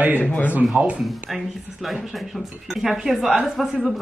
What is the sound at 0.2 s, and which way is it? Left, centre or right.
Speech, left.